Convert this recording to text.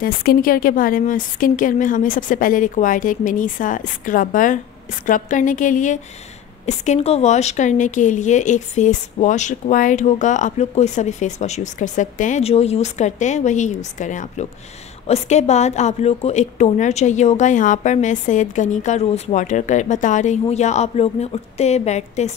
Skin care के बारे में। स्किन केयर में हमें सबसे पहले रिक्वायर्ड है एक मिनी सा स्क्रबर, स्क्रब करने के लिए। स्किन को वॉश करने के लिए एक face wash required होगा। आप लोग कोई सा भी face wash use कर सकते हैं, जो यूज़ करते हैं वही यूज़ करें आप लोग। उसके बाद आप लोग को एक टोनर चाहिए होगा। यहाँ पर मैं सैयद गनी का रोज़ वाटर बता रही हूँ, या आप लोग ने उठते बैठते।